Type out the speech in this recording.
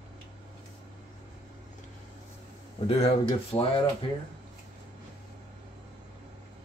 We do have a good flat up here.